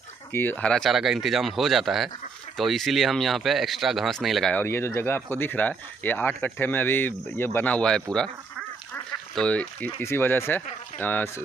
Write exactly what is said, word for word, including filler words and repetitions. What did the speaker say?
कि हरा चारा का इंतज़ाम हो जाता है, तो इसीलिए हम यहाँ पे एक्स्ट्रा घास नहीं लगाए। और ये जो जगह आपको दिख रहा है ये आठ कट्ठे में अभी ये बना हुआ है पूरा, तो इसी वजह से।